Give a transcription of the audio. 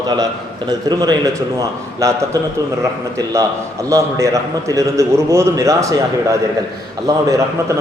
தஆலா தனது திருமறையில சொல்லுவான், லா தக்னது மிர் ரஹ்மத்தில்லா, அல்லாஹ்வுடைய ரஹ்மத்திலிருந்து ஒருபோதும் நிராசையாகி விடாதீர்கள். அல்லாஹ்வுடைய ரஹ்மத்தை.